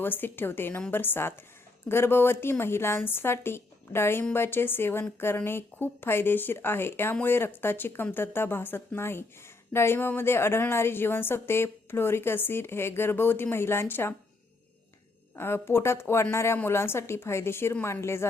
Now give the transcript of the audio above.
व्यवस्थित ठेवते. नंबर 7, गर्भवती महिलांसाठी डाळिंबाचे सेवन करणे खूप फायदेशीर आहे. यामुळे रक्ताची कमतरता भासत नाही. डाळिंबामध्ये आढळणारी जीवनसत्वे, फोलिक ॲसिड हे गर्भवती महिलांच्या पोटात वाढणाऱ्या मुलांसाठी फायदेशीर मानले जाते.